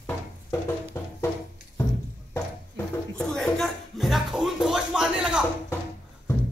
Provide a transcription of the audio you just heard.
उसको देखकर मेरा खून जोश मारने लगा।